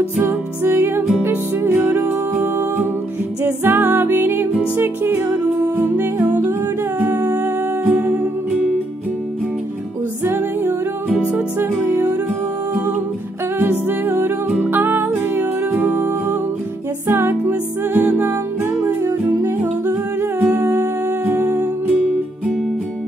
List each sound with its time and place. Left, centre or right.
0.2 s music: right
7.0 s humming: right
10.2 s music: right
13.6 s music: right
19.6 s humming: right
21.3 s music: right